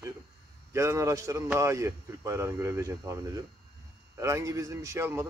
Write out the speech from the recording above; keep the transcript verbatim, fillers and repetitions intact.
Gelen araçların daha iyi Türk bayrağını görebileceğini tahmin ediyorum. Herhangi bir izin bir şey almadım.